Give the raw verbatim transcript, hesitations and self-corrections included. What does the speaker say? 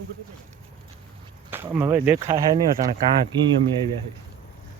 આમ હવે દેખાય હે નહીં અટાણે કાં કી અમે આવ્યા છે.